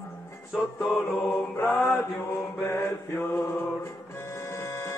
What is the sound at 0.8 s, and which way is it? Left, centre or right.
Mantra, left.